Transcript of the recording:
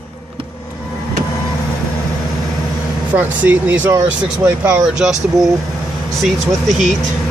Front seat, and these are six-way power adjustable seats with the heat.